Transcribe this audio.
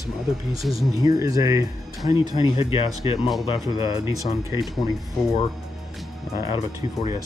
Some other pieces, and here is a tiny, tiny head gasket modeled after the Nissan K24 out of a 240.